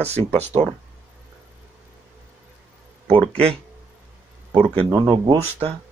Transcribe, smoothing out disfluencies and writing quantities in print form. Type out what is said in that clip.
Sin pastor. ¿Por qué? Porque no nos gusta.